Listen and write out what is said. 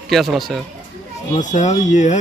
क्या समस्या है? समस्या ये है।